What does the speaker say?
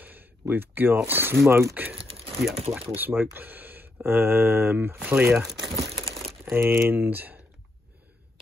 We've got smoke, yeah, black or smoke, clear, and